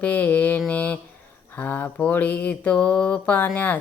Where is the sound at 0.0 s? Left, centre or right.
Left.